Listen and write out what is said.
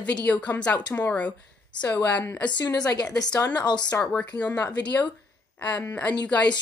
Video comes out tomorrow. So as soon as I get this done, I'll start working on that video. And you guys